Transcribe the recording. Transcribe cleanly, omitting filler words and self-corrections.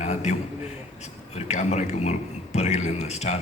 ആദ്യം ഒരു ക്യാമറയ്ക്ക് പിറകിൽ നിന്ന് സ്റ്റാർട്ട്.